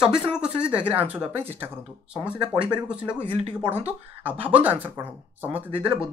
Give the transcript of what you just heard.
24 number question ଅଛି, ଦୟାକରି answer ଦେବା ପାଇଁ ଚେଷ୍ଟା କରନ୍ତୁ। ସମସ୍ତେ ଏଇଟା ପଢ଼ିପାରିବେ, କ୍ୱେଶ୍ଚିନ୍ଟାକୁ ଇଜିଲି ଟିକେ ପଢ଼ନ୍ତୁ ଆଉ ଭାବନ୍ତୁ ଆନ୍ସର କ'ଣ ହେବ। ସମସ୍ତେ ଦେଇଦେଲେ ବହୁତ।